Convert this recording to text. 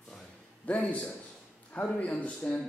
Then he says, how do we understand